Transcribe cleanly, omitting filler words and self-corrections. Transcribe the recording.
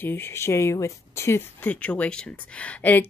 To share you with two situations. And it